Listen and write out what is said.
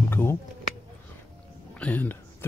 Cool. And